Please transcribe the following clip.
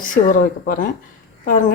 அரிசி ஊற வைக்க போகிறேன். பாருங்கள்.